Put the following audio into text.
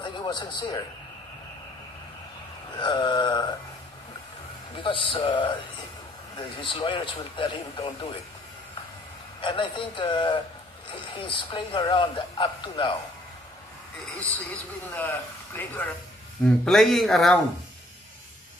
Think he was sincere. Because his lawyers will tell him, "Don't do it." And I think he's playing around up to now. He's been playing around. Playing around.